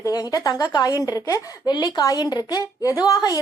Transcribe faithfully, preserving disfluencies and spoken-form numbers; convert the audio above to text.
என்கிட்ட தங்க காயின் இருக்கு, வெள்ளி காயின் இருக்கு, எதுவாக.